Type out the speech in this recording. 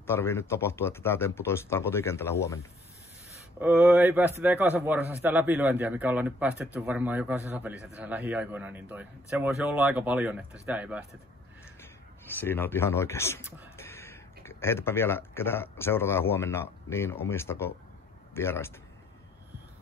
Tarvii nyt tapahtua, että tämä temppu toistetaan kotikentällä huomenna? Ei päästetä ekassa vuorossa sitä läpilyöntiä, mikä ollaan nyt päästetty varmaan jokaisessa pelissä tässä lähiaikoina, niin se voisi olla aika paljon, että sitä ei päästetä. Siinä olet ihan oikeassa. Heitäpä vielä, ketä seurataan huomenna niin omistako vieraista?